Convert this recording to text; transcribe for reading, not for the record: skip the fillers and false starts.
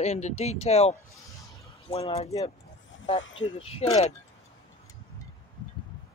Into detail when I get back to the shed.